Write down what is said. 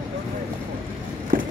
(no speech)